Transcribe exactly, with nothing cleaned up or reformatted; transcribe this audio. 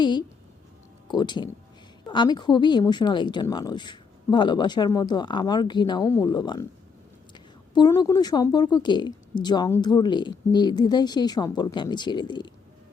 কঠিন। আমি খুবই ইমোশনাল একজন মানুষ। ভালোবাসার মতো আমার ঘৃণাও মূল্যবান। পুরনো কোনো সম্পর্ককে জং ধরলে নির্দ্বিধায় সেই সম্পর্কে আমি ছেড়ে দিই।